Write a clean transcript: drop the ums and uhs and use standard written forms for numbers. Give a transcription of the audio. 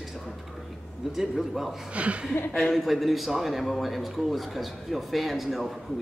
Stuff. We did really well. And we played the new song, and everyone, it was cool was because, you know, fans know who